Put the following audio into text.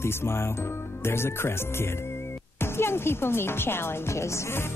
Smile, there's a Crest Kid. Young people need challenges.